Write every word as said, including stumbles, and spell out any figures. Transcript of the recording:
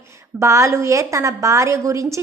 బాలుయే తన భార్య గురించి.